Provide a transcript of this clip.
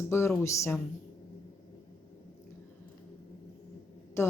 Зберуся.